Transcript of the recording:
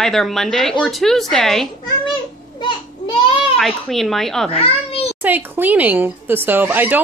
Either Monday or Tuesday, I clean my oven. I say cleaning the stove, I don't